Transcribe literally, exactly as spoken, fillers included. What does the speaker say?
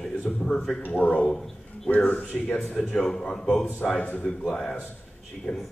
Is a perfect world where she gets the joke on both sides of the glass. She can.